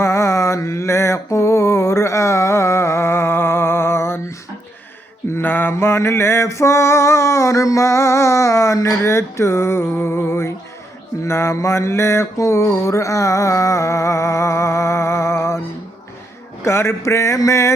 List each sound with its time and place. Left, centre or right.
0.0 s mantra: left
5.7 s a sound: left
11.3 s mantra: left
16.6 s mantra: left